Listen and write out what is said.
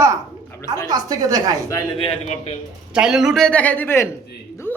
আরো কাছ থেকে দেখাই। চাইলে দেখাই দিব আপনি। চাইলে লুটে দেখাই দিবেন। জি।